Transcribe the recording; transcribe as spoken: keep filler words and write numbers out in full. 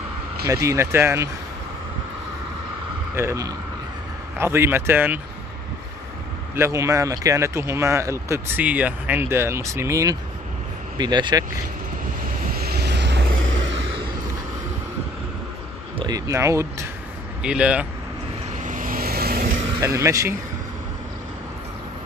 مدينتان عظيمتان لهما مكانتهما القدسية عند المسلمين بلا شك. طيب، نعود إلى المشي.